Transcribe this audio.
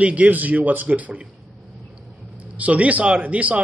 Gives you what's good for you. So these are